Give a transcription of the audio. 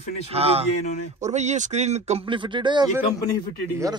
Finish में दे दिया इन्होंने। और भाई ये screen company fitted है या फिर? कंपनी फिटेड है। यार।